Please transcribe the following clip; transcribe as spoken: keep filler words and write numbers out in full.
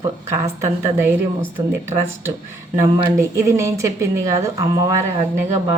కాస్తంత ధైర్యం వస్తుంది. ట్రస్ట్, నమ్మండి. ఇది నేను చెప్పింది కాదు, అమ్మవారి ఆజ్ఞగా.